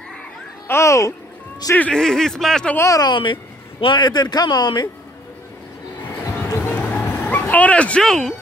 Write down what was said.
Oh, he splashed the water on me. Well, it didn't come on me. Oh, that's you.